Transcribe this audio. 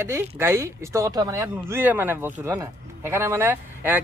গাড়ী ষ্টকত থয়, মানে ইয়াত নুজুৰে মানে বস্তুটো, হয় নাই? সেইকাৰণে মানে।